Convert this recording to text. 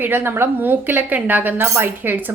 വീഡിയോയിൽ നമ്മൾ മൂക്കിലൊക്കെ ഉണ്ടാകുന്ന വൈറ്റ് ഹെഡ്സും.